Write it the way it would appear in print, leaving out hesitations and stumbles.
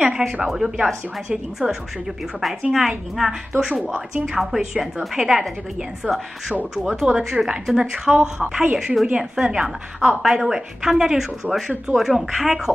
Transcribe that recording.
年开始吧，我就比较喜欢一些银色的首饰，就比如说白金啊、银啊，都是我经常会选择佩戴的这个颜色。手镯做的质感真的超好，它也是有一点分量的哦。By the way，他们家这个手镯是做这种开口。